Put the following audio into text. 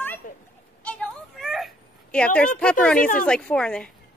And over. Yeah, if there's pepperonis, there's like 4 in there.